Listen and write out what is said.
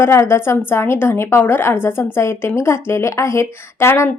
अर्धा चमचा आणि धने पावडर अर्धा चमचा येथे मी घातलेले आहेत. त्यानंतर.